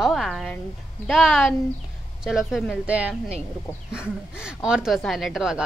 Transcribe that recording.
And done. चलो फिर मिलते हैं। नहीं रुको और थोड़ा सा हाइलाइटर लगा।